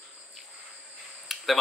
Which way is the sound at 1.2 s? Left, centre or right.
Centre.